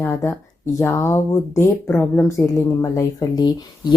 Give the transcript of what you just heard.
ಆದ ಯಾವುದೇ ಪ್ರಾಬ್ಲಮ್ಸ್ ಇರಲಿ ನಿಮ್ಮ ಲೈಫಲ್ಲಿ.